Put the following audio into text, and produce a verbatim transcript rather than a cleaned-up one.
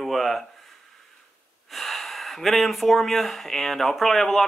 Uh, I'm gonna inform you, and I'll probably have a lot.